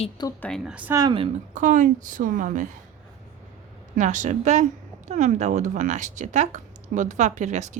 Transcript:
I tutaj na samym końcu mamy nasze B. To nam dało 12, tak? Bo dwa pierwiastki.